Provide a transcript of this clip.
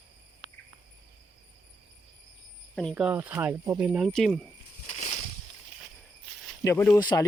อันนี้ก็ถ่ายพอเป็นน้ำจิ้ม เดี๋ยวมาดูสา